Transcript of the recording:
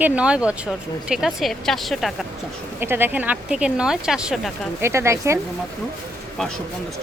9 বছর, ঠিক আছে, 400 টাকা। এটা দেখেন 8 থেকে 9, 400 টাকা। এটা দেখেন মাত্র 550।